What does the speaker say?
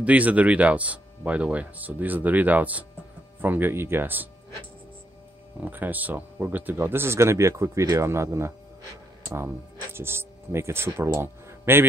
These are the readouts, by the way. So these are the readouts from your eGas. Okay, so we're good to go. This is going to be a quick video. I'm not going to just make it super long. Maybe